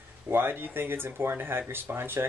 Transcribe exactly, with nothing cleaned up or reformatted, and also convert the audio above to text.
Why do you think it's important to have your spine checked?